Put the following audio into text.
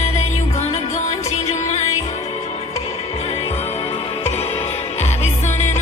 Then you gonna go and change your mind. I be sunning.